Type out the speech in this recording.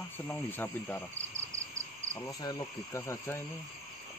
Senang hisapin darah. Kalau saya logika saja ini.